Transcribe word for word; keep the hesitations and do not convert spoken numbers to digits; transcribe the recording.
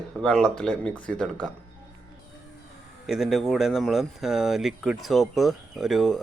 വെള്ളത്തിൽ മിക്സ് ചെയ്തെടുക്കാം. ഇതിന്റെ കൂടെ നമ്മൾ ലിക്വിഡ് സോപ്പ് ഒരു.